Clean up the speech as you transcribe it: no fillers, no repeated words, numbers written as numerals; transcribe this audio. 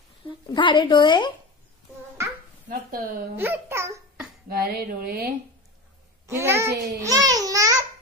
घारे डोळे. नत घारे डोळे फिरवायचे.